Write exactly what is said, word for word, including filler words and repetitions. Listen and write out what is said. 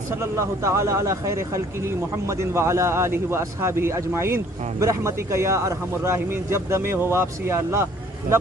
सल्लल्लाहु तआला अला खैर खल्किही मुहम्मदिन व अला आलिहि व अस्हाबिही अजमाइन बिरहमतिका या अरहमुर राहिमीन। जब दमे हो वापसी या अल्लाह।